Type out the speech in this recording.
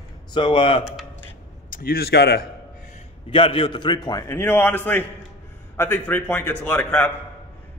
So you just gotta deal with the 3-point. And you know, honestly, I think 3-point gets a lot of crap.